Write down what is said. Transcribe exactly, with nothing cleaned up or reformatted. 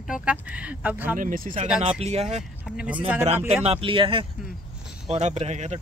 का अब हम हमने मिसिसागा नाप लिया है, हमने मिसिसागा नाप लिया, नाप लिया है और अब रह गया था।